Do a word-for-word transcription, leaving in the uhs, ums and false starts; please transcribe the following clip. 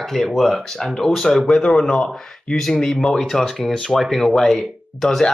It works, and also whether or not using the multitasking and swiping away, does it